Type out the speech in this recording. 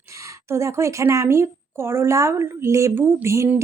তো দেখো এখানে আমি করলা, লেবু, ভেন্ডি।